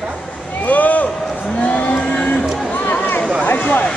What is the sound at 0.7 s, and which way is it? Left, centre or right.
Speech, left.